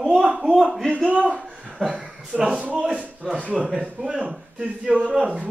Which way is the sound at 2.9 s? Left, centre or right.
Right.